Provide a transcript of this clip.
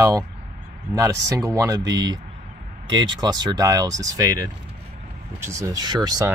Not a single one of the gauge cluster dials is faded, which is a sure sign.